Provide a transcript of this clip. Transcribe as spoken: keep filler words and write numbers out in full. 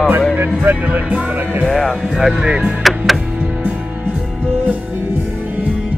Oh, Fred Delicious when I can. Yeah, I see.